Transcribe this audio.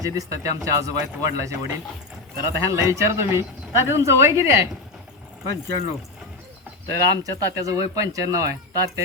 जे दिसतात ते आमचे आजोबा आहेत, वडिलाचे वडील. तर आता ह्यांना विचारतो मी, तात्या, तुमचं वय किती आहे? 95. तर आमच्या तात्याचं वय 95 आहे. तात्या.